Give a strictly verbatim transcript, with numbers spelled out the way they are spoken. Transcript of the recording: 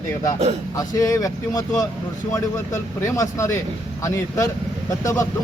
एकदा असे व्यक्तिमत्व नृसिंहवाडीबद्दल प्रेम असणारे आणि इतर दत्तभक्त.